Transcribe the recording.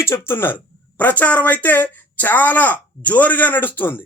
చెప్తున్నారు. ప్రచారం అయితే చాలా జోరుగా నడుస్తుంది.